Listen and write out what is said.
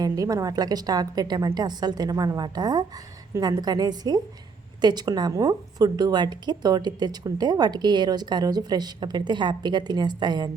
మనం అట్లాగే స్టాక్ పెట్టామంటే అస్సలు తినమన్నమాట. ఇంక అందుకనేసి తెచ్చుకున్నాము ఫుడ్. వాటికి తోటి తెచ్చుకుంటే వాటికి ఏ రోజుకి ఆ రోజు ఫ్రెష్గా పెడితే హ్యాపీగా తినేస్తాయండి.